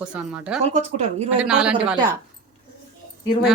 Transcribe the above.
కోసం అనమాట. కొనుక్కొచ్చుకుంటారు 20 రూపాయలకు ఒక అంటే నాలాంటి రొట్టె. వాళ్ళకి. 20.